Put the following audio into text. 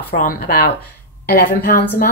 From about £11 a month.